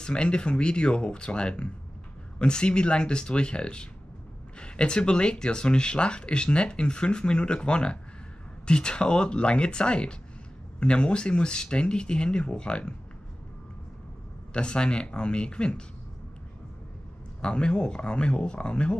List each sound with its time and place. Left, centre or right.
0.0 s speech: centre
14.5 s speech: centre
17.4 s speech: centre